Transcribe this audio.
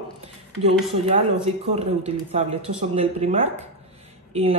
Yo uso ya los discos reutilizables. Estos son del Primark y